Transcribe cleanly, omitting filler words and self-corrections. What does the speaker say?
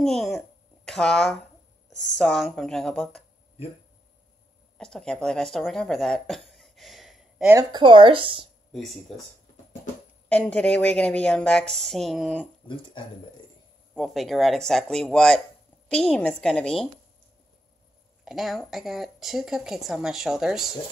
Singing Kaa song from Jungle Book. Yep. I still can't believe I still remember that. And of course, Lisitas. And today we're going to be unboxing Loot Anime. We'll figure out exactly what theme is going to be. And now I got two cupcakes on my shoulders.